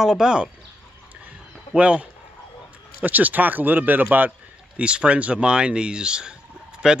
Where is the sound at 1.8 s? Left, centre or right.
Centre.